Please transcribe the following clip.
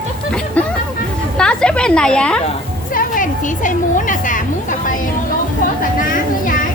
หน้าเซเว่นไหนอะ เซเว่นศรีชัยมูลน่ะกะ มึงก็ไปลงโฆษณาหื้อยาย